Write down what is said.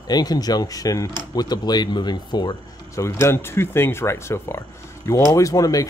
in conjunction with the blade moving forward. So we've done two things right so far. You always want to make